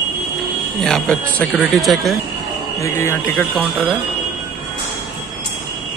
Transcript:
यहाँ पे security check है, एक यहाँ टिकट काउंटर है।